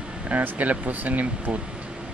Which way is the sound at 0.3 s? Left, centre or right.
Right.